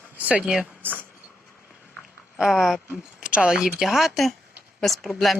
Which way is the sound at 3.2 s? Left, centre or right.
Centre.